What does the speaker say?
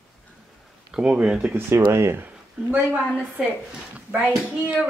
Come over here and take a seat right here. Where you want him to sit? Right here.